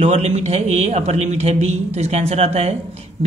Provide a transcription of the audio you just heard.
Lower limit है ए, upper limit है B, तो इसका आंसर आता है।